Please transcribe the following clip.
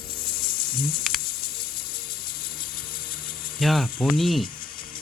응? 야, 보니.